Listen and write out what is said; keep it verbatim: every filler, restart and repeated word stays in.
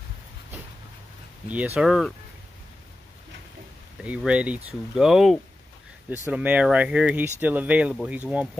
Yes, sir. They ready to go. This little mare right here, he's still available. He's one point.